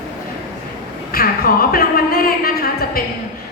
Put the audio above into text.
ค่ะขอเป็นรางวัลแรกนะคะจะเป็น